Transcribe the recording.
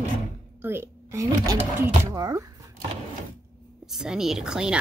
Okay, I have an empty drawer, so I need to clean up.